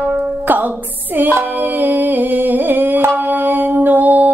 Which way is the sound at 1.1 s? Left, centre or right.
Right.